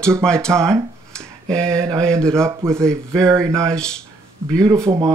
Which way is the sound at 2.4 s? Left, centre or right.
Centre.